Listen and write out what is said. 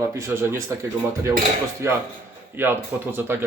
Napisze, że nie z takiego materiału, po prostu ja podchodzę tak,